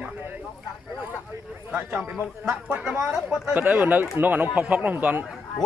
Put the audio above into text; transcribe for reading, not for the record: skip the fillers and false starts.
ដាក់ចំពីមុខដាក់ពិតទៅមកពិត ពិតអីនៅក្នុងអានោះផុកផុកនោះមិនទាន់។